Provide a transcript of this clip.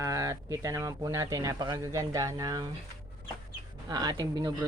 At kita naman po natin, napakagaganda ng ating binubrood.